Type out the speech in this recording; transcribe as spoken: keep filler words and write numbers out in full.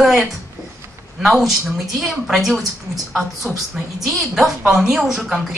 Научным идеям проделать путь от собственной идеи до вполне уже конкретной.